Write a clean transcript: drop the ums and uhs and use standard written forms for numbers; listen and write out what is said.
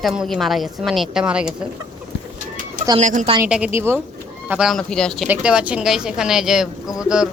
একটা মুরগি মারা গেছে, মানে একটা মারা গেছে। তো আমরা এখন পানিটাকে দিব, তারপর আমরা ফিরে আসছি। দেখতে পাচ্ছেন গাইস, এখানে যে কবুতর।